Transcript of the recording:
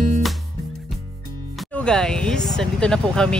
Hello guys, nandito na po kami.